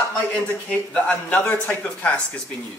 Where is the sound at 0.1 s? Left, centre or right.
Centre.